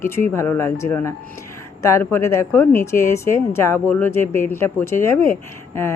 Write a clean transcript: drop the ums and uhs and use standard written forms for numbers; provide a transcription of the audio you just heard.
কিছুই ভালো লাগছিল না। তারপরে দেখো নিচে এসে যা বললো যে বেলটা পচে যাবে।